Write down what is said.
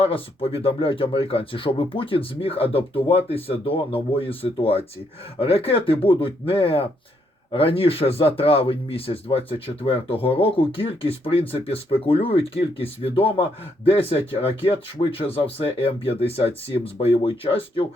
Зараз повідомляють американці, щоб Путін зміг адаптуватися до нової ситуації. Ракети будуть не раніше за травень місяць 24-го року. Кількість, в принципі, спекулюють, кількість відома. 10 ракет, швидше за все, М-57 з бойовою частю.